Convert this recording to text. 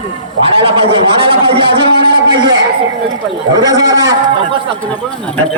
वाढायला पाहिजे, वाढायला पाहिजे, अजून वाढायला पाहिजे. एवढ्याच वाढा.